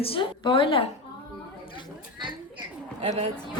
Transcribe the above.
Böyle. Evet.